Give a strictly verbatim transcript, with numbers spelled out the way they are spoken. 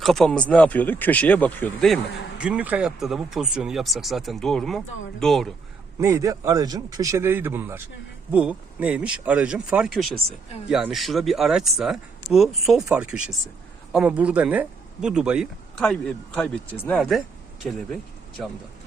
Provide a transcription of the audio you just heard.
Kafamız ne yapıyordu? Köşeye bakıyordu, değil mi? Günlük hayatta da bu pozisyonu yapsak zaten doğru mu? Doğru. Doğru. Neydi? Aracın köşeleriydi bunlar. Bu neymiş? Aracın far köşesi. Evet. Yani şura bir araçsa bu sol far köşesi. Ama burada ne? Bu dubayı kayb- kaybedeceğiz. Nerede? Kelebek camda.